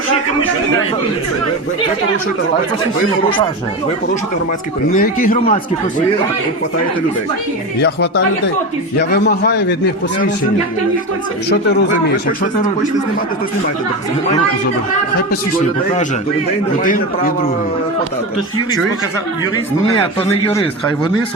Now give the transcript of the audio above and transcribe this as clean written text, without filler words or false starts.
Ви порушуєте громадський, ви порушуєте громадський порядок. Не які громадські посвідчення. Ви хватаєте людей. Я хватаю людей. Я вимагаю від них посвідчення. Що ти розумієш? Якщо ти Хочете знімати, то знімайте. Руку забери. Хай посвідчення покаже. До людей не маєте Один і права другий. хватати. Юрист показав, юрист. Ні, то не юрист, хай вони.